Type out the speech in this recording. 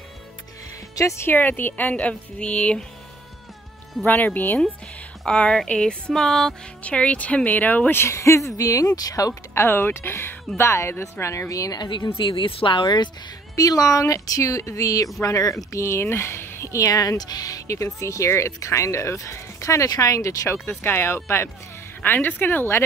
Just here at the end of the runner beans are a small cherry tomato, which is being choked out by this runner bean. As you can see, these flowers belong to the runner bean, and you can see here it's kind of trying to choke this guy out, but I'm just gonna let it.